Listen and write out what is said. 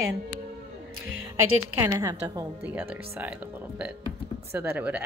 And I did kind of have to hold the other side a little bit so that it would